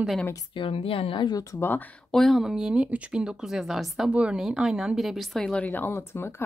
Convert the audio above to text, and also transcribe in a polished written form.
Denemek istiyorum diyenler YouTube'a Oya Hanım yeni 3009 yazarsa bu örneğin aynen birebir sayılarıyla anlatımı.